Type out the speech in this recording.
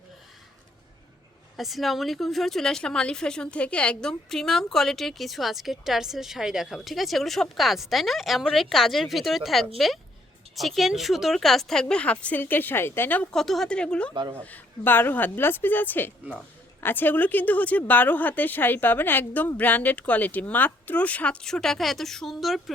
আসসালামু আলাইকুম স্যার, চলে আসলাম আলি ফ্যাশন থেকে। একদম প্রিমিয়াম কোয়ালিটির কিছু আজকে টার্সেল শাড়ি দেখাবো, ঠিক আছে? এগুলো সব কাজ, তাই না? এমন কাজের ভিতরে থাকবে, চিকেন সুতোর কাজ থাকবে, হাফ সিল্কের শাড়ি, তাই না? কত হাতের এগুলো? 12 হাত। 12 হাত। ব্লাউজ পিস আছে? না। আচ্ছা, এগুলো কিন্তু হচ্ছে 12 হাতের শাড়ি পাবেন, একদম ব্র্যান্ডেড কোয়ালিটি, মাত্র 700 টাকা। এত সুন্দর।